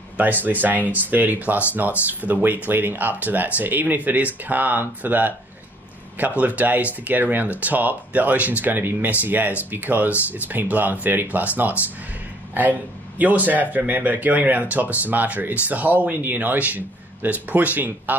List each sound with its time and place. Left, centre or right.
0.2 s speech: right
13.2 s speech: right